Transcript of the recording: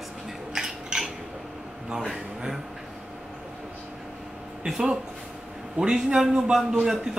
ですかね。なるほどね。そのオリジナルのバンドをやってた。